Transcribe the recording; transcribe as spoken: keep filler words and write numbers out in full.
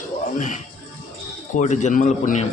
కోటి జన్మల పుణ్యం.